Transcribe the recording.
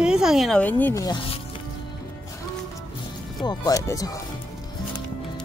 세상에나 웬일이냐. 또 갖고 와야 돼, 저거.